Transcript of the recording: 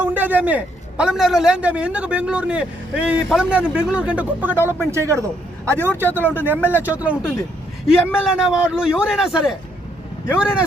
ఉండేదేమి, పలమనేరులో లేనిదేమి? ఎందుకు బెంగళూరుని, ఈ పలమనేరుని బెంగళూరు కంటే గొప్పగా డెవలప్మెంట్ చేయకూడదు? అది ఎవరి చేతిలో ఉంటుంది? ఎమ్మెల్యే చేతిలో ఉంటుంది. ఈ ఎమ్మెల్యే అనే వాళ్ళు ఎవరైనా సరే.